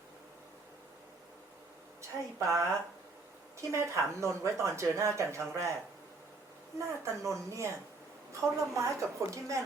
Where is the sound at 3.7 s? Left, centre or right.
Right.